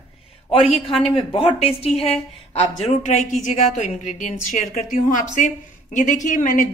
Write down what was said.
और ये खाने में बहुत टेस्टी है, आप जरूर ट्राई कीजिएगा। तो इंग्रेडिएंट्स शेयर करती हूँ आपसे। ये देखिए, मैंने